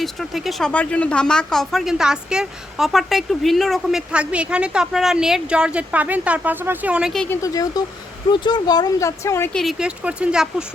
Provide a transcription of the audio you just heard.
Store থেকে সবার জন্য ধামাকা অফার, কিন্তু আজকের অফারটা একটু ভিন্ন রকমের থাকবে। এখানে তো আপনারা নেট জর্জেট পাবেন, তার পাশাপাশি অনেকেই কিন্তু যেহেতু প্রচুর গরম যাচ্ছে, অনেকেই রিকোয়েস্ট করছেন যে আপু।